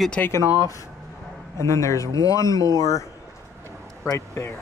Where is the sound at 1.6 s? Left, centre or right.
Left.